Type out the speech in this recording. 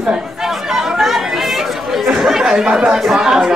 In my back pocket.